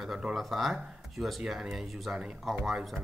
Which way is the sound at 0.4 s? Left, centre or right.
Centre.